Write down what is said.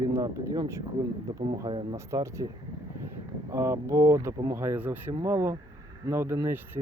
На підйомчику, допомагає на старті, або допомагає зовсім мало на одиничці.